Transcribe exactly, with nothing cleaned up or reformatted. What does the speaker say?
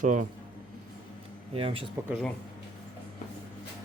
Що я вам сейчас покажу.